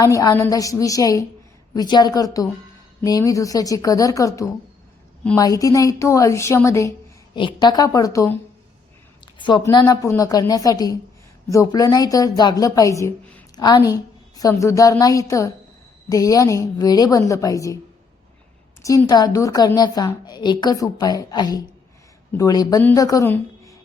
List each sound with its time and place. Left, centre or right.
0.0 s a woman's voice: centre
18.8 s a woman's voice: centre